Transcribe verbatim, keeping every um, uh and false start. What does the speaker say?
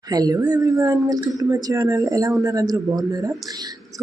Hello everyone, welcome to my channel. ఎలా ఉన్నారు అందరూ? బాగున్నారా? సో.